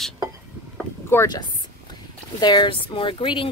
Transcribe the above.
Gorgeous. There's more greeting